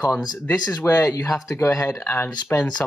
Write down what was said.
This is where you have to go ahead and spend some